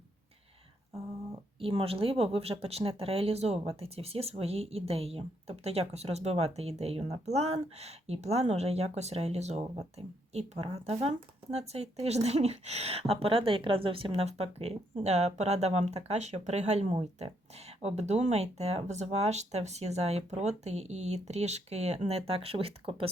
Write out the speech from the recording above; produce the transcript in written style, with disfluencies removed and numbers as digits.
І, можливо, ви вже почнете реалізовувати ці всі свої ідеї. Тобто якось розбивати ідею на план, і план уже якось реалізовувати. І порада вам на цей тиждень. А порада якраз зовсім навпаки. Порада вам така, що пригальмуйте, обдумайте, взважте всі за і проти, і трішки не так швидко.